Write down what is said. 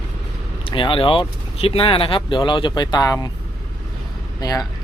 เดี๋ยวคลิปหน้านะครับ เดี๋ยวเราจะไปตาม นี่ฮะ